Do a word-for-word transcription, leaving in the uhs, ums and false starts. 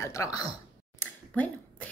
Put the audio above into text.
Al trabajo. Bueno.